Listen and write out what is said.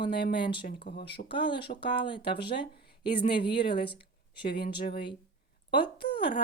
Найменшенького шукали, шукали та вже і зневірились, що він живий. Ото.